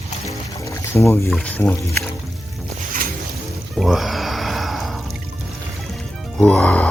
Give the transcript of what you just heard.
주먹이에요, 주먹이. 와. 우와.